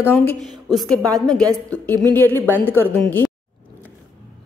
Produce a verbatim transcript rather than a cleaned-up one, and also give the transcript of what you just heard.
लगाऊंगी। उसके बाद मैं गैस इमीडिएटली बंद कर दूंगी।